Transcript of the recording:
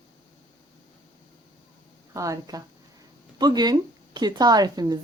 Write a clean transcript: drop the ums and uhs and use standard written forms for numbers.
Harika. Bugünkü tarifimiz.